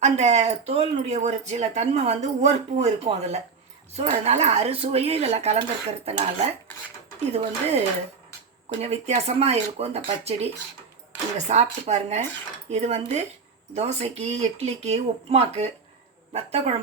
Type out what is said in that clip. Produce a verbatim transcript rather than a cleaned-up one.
அந்த தோலினுடைய ஒரு சில தன்மை வந்து உவர்ப்பும் இருக்கும் அதில். ஸோ அதனால் அறுசுவையும் இதில் கலந்துருக்கிறதுனால இது வந்து கொஞ்சம் வித்தியாசமாக இருக்கும் இந்த பச்சடி. நீங்கள் சாப்பிட்டு பாருங்கள். இது வந்து தோசைக்கு, இட்லிக்கு, உப்புமாக்கு, வத்த குழம்பு.